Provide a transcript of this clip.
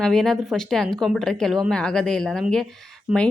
ನಾವೇನಾದರೂ ಫಸ್ಟೇ ಅಂದ್ಕೊಂಬಿಟ್ರೆ ಕೆಲವೊಮ್ಮೆ ಆಗೋದೇ ಇಲ್ಲ ನಮಗೆ. ಮೈಂಡ್.